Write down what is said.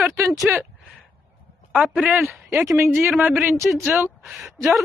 4-апрель 2021-жыл.